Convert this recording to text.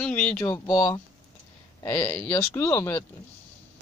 Video, hvor jeg skyder med den.